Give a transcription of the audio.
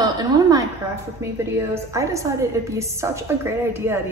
In one of my craft with me videos, I decided it'd be such a great idea to